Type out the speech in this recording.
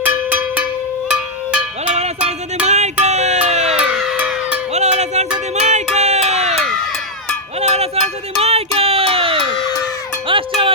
বলো বলো সরস্বতী মাইকে, বলো বলো সরস্বতী মাইকে, বলো বলো সরস্বতী মাইকে।